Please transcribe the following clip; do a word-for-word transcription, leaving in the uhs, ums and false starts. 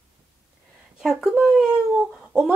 ひゃくまんえんをお